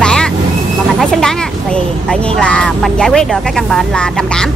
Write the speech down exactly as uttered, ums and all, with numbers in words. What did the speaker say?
Vẻ mà mình thấy xứng đáng á, thì tự nhiên là mình giải quyết được cái căn bệnh là trầm cảm.